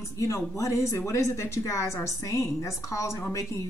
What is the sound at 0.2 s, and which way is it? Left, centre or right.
Speech, left.